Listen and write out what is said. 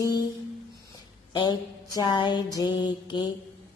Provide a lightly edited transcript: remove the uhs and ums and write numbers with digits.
G H I J K.